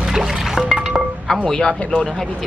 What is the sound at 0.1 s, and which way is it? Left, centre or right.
Music, centre.